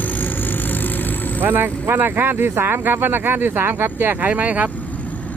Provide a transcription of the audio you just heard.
วันอังคารที่3ครับวันอังคารที่3ครับแก้ไขไหมครับ